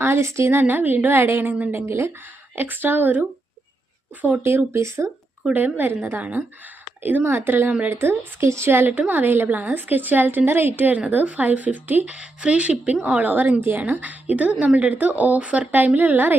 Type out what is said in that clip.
ആ ലിസ്റ്റിൽ നിന്ന് തന്നെ വീണ്ടും ആഡ് ചെയ്യണമെന്നുണ്ടെങ്കിൽ എക്സ്ട്രാ ഒരു 40 റുപ്പീസ് കൂടെയും വരുന്നതാണ്. ഇത് മാത്രമല്ല, നമ്മുടെ അടുത്ത് സ്കെച്ച് വാലറ്റും അവൈലബിൾ ആണ്. സ്കെച്ച് വാലറ്റിന്റെ റേറ്റ് വരുന്നത് 550, free shipping all over ഇന്ത്യയാണ്. ഇത് നമ്മളുടെ അടുത്ത് ഓഫർ ടൈമിലുള്ള.